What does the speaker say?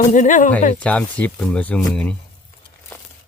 เด้อ ไผ 30 เพิ่นบ่ซุมื้อนี้